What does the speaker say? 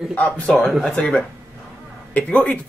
I'm sorry, I take it back. If you gonna eat the